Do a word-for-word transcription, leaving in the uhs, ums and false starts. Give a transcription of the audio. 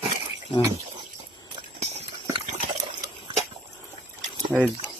এই।